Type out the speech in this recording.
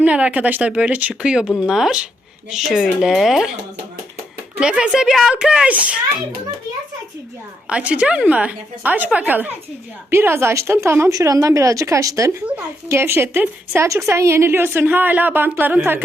Arkadaşlar böyle çıkıyor bunlar. Şöyle. Nefese bir alkış. Ay, bunu biraz açacağım. Açacaksın mı? Aç bakalım. Açacağım. Biraz açtın. Tamam, şurandan birazcık açtın. Gevşettin. Selçuk, sen yeniliyorsun. Hala bantların takılı.